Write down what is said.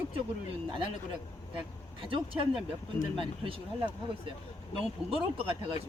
적으로는 안 하려고 그래. 그냥 가족 체험단 몇 분들만 그런 식으로 하려고 하고 있어요. 너무 번거로울 것 같아가지고.